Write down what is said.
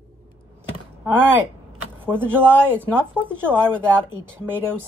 All right, 4th of July. It's not 4th of July without a tomato